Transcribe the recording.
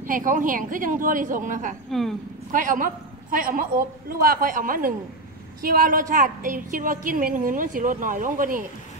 ให้เขาแห้งคือจั่งถั่วลิสงนะคะ ค่อยเอามาอบ หรือว่าค่อยเอามานึ่ง คิดว่ารสชาติ คิดว่ากลิ่นเหม็นหืนมันสิลดน้อยลงกว่านี้